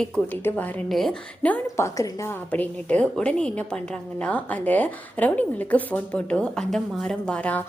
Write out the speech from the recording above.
கூட்டிகிட்டு வரேன்னு நானும் பார்க்குறேன்டா அப்படின்னுட்டு உடனே என்ன பண்ணுறாங்கன்னா அந்த ரவுடிங்களுக்கு ஃபோன் போட்டு அந்த மாறம் வாரான்.